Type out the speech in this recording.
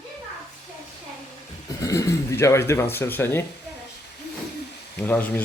Widziałaś dywan z szerszeni? No, aż mi.